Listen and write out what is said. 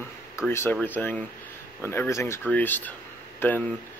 Grease everything. When everything's greased, then